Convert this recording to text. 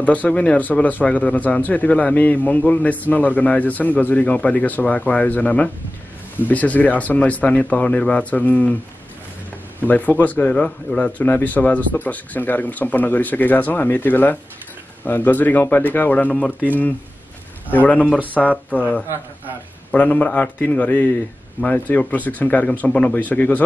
दर्शकवृन्दहरू सबैलाई स्वागत गर्न चाहन्छु। यति बेला हामी मंगोल नेसनल अर्गनाइजेसन गजुरी गाउँपालिका सभाको आयोजनामा विशेष गरी आसन्न स्थानीय तह निर्वाचनलाई फोकस गरेर एउटा चुनावी सभा जस्तो प्रशिक्षण कार्यक्रम सम्पन्न गरिसकेका छौँ। हामी यति बेला गजुरी गाउँपालिका vada number 3, vada number 7, vada number 8 3 घरेमा चाहिँ यो प्रशिक्षण कार्यक्रम सम्पन्न भइसकेको छ।